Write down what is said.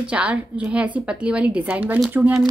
चार जो है ऐसी पतली वाली डिज़ाइन वाली चूड़ियाँ।